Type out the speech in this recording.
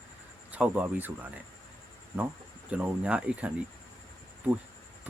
ခြောက်သွားပြီဆိုတာနဲ့နော်ကျွန်တော်တို့ညအိတ်ခံလိသွေး။